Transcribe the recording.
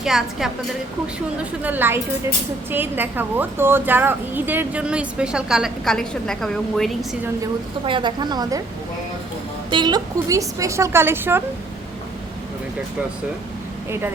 আজকে আপনাদেরকে খুব সুন্দর সুন্দর লাইট ওয়েটের কিছু চেইন দেখাবো। তো যারা ঈদের জন্য স্পেশাল কালেকশন দেখাবো এবং ওয়েডিং সিজন যেহেতু, তো ভাইয়া দেখান আমাদের। তো এগুলো খুবই স্পেশাল কালেকশন। এটা একটা আছে। এটা।